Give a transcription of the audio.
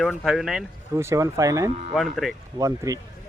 759. 2759. 13. 13.